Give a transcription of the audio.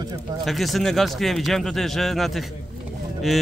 Takie senegalskie, ja widziałem tutaj, że na tych